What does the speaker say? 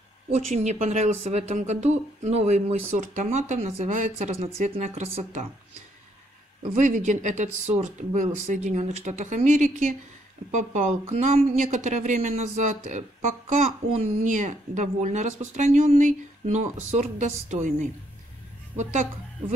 Очень мне понравился в этом году новый мой сорт томатов, называется «Разноцветная красота». Выведен этот сорт был в Соединенных Штатах Америки, попал к нам некоторое время назад. Пока он не довольно распространенный, но сорт достойный. Вот так.